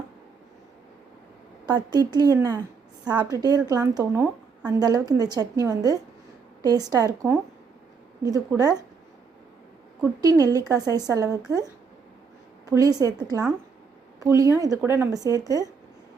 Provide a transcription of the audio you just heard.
10 இட்லி என்ன சாப்பிட்டுட்டே இருக்கலாம்னு தோணும். அந்தளவுக்கு இந்த சட்னி வந்து டேஸ்ட்டாக இருக்கும். இது கூட குட்டி நெல்லிக்காய் சைஸ் அளவுக்கு புளி சேர்த்துக்கலாம். புளியும் இது கூட நம்ம சேர்த்து.